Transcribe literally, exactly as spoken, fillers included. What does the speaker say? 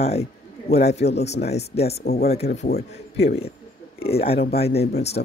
What I feel looks nice, that's or what I can afford, period. I don't buy name brand stuff.